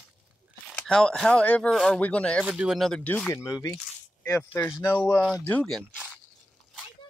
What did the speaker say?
However are we going to ever do another Dugan movie if there's no Dugan?